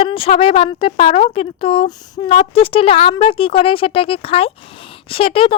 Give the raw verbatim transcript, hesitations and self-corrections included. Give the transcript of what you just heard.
সবাই বানাতে পারো, কিন্তু নর্থ ইস্ট আমরা কী করে সেটাকে খাই সেটাই।